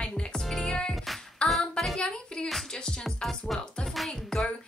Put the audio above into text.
My next video. But if you have any video suggestions as well, definitely go.